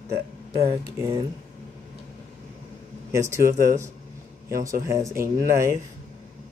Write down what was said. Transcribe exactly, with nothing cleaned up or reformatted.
That back in. He has two of those. He also has a knife.